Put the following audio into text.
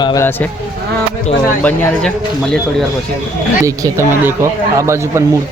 આવેલા છે. તો બન્યા રહેજો, મળીએ થોડી વાર પછી. દેખીએ, તમે દેખો, આ બાજુ પણ મૂર્તિ.